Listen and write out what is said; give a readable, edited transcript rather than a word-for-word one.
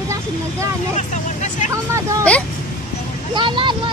عشان المزرعة الناس هم دول. إيه؟ لا لا.